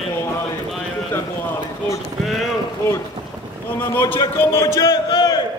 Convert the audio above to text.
Goed tempo, Ali. Goed. Heel goed. Kom maar, Mootje. Kom, Mootje. Hey.